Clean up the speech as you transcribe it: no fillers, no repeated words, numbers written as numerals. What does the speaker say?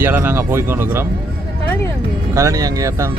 நாங்கள் போய் கொண்டிருக்கிறோம். கழனி அங்கேயே தான்.